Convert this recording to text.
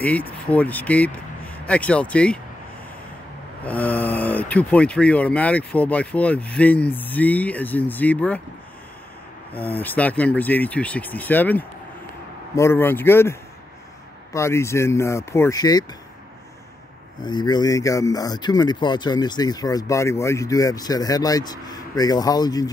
8 Ford Escape XLT, 2.3 automatic, 4x4, VIN Z as in zebra. Stock number is 8267. Motor runs good. Body's in poor shape. You really ain't got too many parts on this thing as far as body-wise. You do have a set of headlights, regular halogens.